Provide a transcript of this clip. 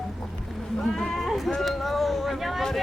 Hello, everybody.